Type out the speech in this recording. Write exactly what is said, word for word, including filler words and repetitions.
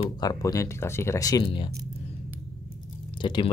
Karbonnya dikasih resin ya. Jadi.